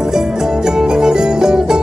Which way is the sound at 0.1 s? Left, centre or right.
Centre.